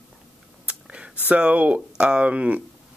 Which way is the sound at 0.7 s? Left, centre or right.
Centre.